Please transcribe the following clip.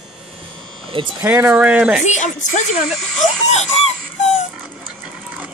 It's panoramic. See, I'm supposed to be.